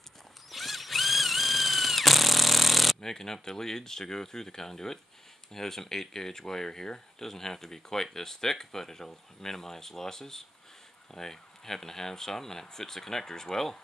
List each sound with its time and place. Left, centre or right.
0.5 s tools: centre
3.0 s speech: centre